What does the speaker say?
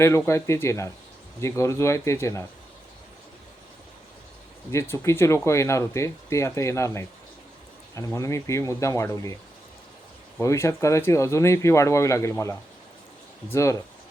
लोक आहेत तेच येणार, जे गरजू आहेत तेच येणार. जे चुकीचे लोक येणार होते ते आता येणार नाहीत आणि म्हणून मी फी मुद्दाम वाढवली आहे. भविष्यात कदाचित अजूनही फी वाढवावी लागेल मला जर.